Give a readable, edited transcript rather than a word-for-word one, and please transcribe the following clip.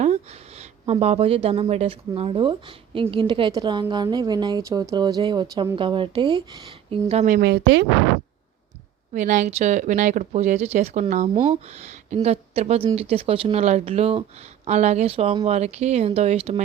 మా బాబు అయితే దండం పెట్టేసుకున్నాడు. ఇంక ఇంటికైతే రాగానే వినాయక చవితి రోజే వచ్చాము కాబట్టి ఇంకా మేమైతే వినాయకుడి పూజ అయితే చేసుకున్నాము. ఇంకా తిరుపతి నుంచి తీసుకొచ్చిన లడ్లు, అలాగే స్వామివారికి ఎంతో ఇష్టమైన.